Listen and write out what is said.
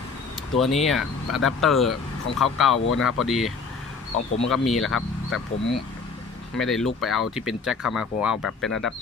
ตัวนี้อะอะแดปเตอร์ของเขา9โวลต์นะครับ พอดี ของผมมันก็มีแหละครับ แต่ผม ไม่ได้ลุกไปเอาที่เป็นแจ็คเข้ามาผมเอาแบบเป็นอะแดป